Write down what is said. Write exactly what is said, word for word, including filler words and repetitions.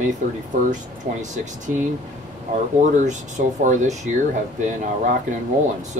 May thirty-first, twenty sixteen. Our orders so far this year have been uh, rocking and rolling. So.